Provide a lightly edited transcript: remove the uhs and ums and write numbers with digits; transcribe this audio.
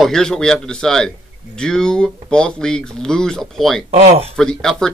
Here's what we have to decide. Do both leagues lose a point for the effort?